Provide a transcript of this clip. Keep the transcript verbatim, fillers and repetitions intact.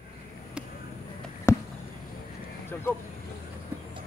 Go.